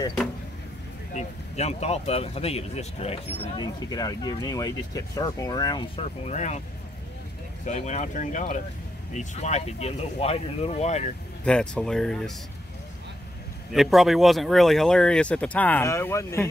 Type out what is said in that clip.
He jumped off of it. I think it was this direction because he didn't kick it out of gear. But anyway, he just kept circling around, circling around. So he went out there and got it. Each swipe, it'd get a little wider and a little wider. That's hilarious. It probably wasn't really hilarious at the time. No, it wasn't.